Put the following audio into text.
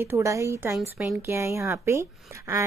थोड़ा ही time spend किया है यहाँ पे।